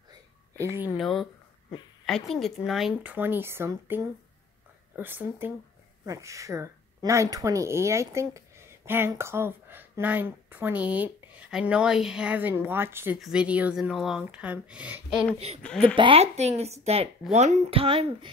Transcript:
If you know, I think it's 920 something or something. I'm not sure. 928, I think. Pankov 928. I know I haven't watched his videos in a long time. And the bad thing is that one time